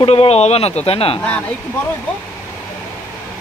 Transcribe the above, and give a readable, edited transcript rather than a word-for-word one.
ছোট বড় হবে না তো, তাই না? না না, একটু বড় হইব।